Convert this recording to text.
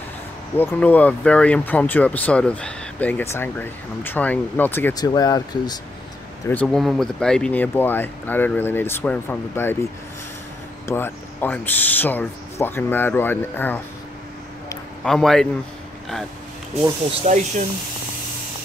Welcome to a very impromptu episode of Ben Gets Angry, and I'm trying not to get too loud because there is a woman with a baby nearby, and I don't really need to swear in front of a baby, but I'm so fucking mad right now. I'm waiting at Waterfall Station.